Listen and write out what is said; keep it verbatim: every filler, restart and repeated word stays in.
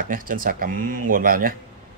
Nhé, chân sạc cắm nguồn vào nhé.